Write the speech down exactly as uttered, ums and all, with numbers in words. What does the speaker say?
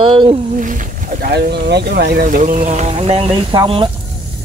Trời, ngay chỗ này là đường anh đang đi không đó.